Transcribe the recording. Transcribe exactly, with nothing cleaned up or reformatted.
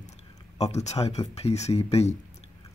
of the type of P C B.